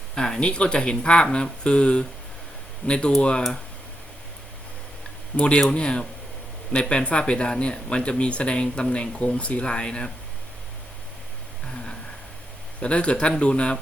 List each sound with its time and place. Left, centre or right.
0.1 s speech: centre
5.6 s speech: left
12.8 s speech: left